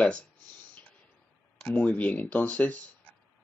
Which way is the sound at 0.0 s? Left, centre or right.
Centre.